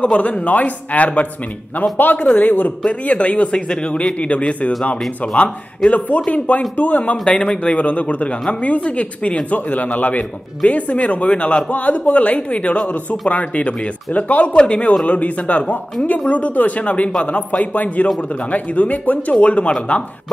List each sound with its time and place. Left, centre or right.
0.0 s speech: left
1.8 s speech: left
2.9 s speech: left